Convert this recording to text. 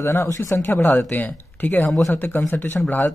ना, उसकी संख्या बढ़ा देते हैं, ठीक है। हम बोल सकते हैं कंसंट्रेशन बढ़ा।